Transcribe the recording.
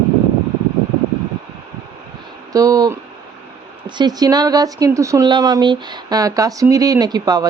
তো সেই চিনার গাছ কিন্তু শুনলাম আমি কাশ্মীরেই নাকি পাওয়া।